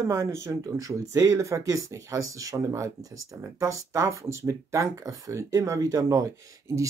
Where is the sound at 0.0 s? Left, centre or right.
Right.